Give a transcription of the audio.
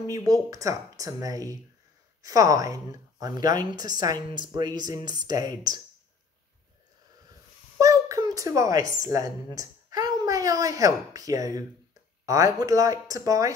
You walked up to me. Fine, I'm going to Sainsbury's instead. Welcome to Iceland. How may I help you? I would like to buy